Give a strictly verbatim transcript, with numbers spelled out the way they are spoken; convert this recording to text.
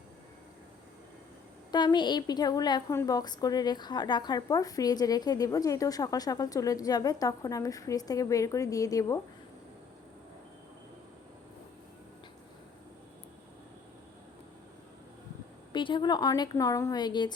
তো আমি এই পিঠাগুলো এখন বক্স করে রেখা রাখার পর ফ্রিজে রেখে দেবো। যেহেতু সকাল সকাল চলে যাবে তখন আমি ফ্রিজ থেকে বের করে দিয়ে দেব। পিঠাগুলো অনেক নরম হয়ে গিয়েছে।